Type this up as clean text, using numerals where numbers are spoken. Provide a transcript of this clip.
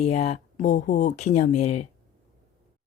모후 기념일.